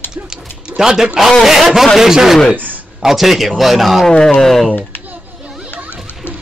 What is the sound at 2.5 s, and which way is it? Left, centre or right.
Speech, right.